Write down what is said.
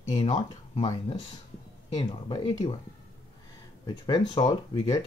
A0 minus A0 by 81, which when solved we get